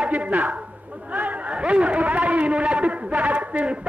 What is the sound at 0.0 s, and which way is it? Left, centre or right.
Speech, right.